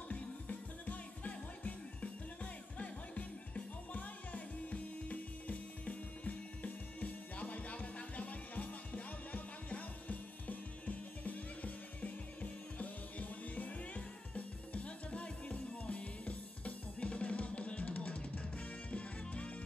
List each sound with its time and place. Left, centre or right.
0.1 s music: left